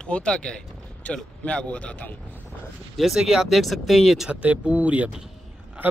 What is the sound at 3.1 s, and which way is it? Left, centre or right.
Speech, centre.